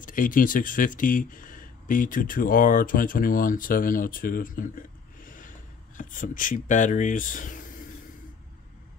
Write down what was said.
18650 B22R 2021 702. Some cheap batteries.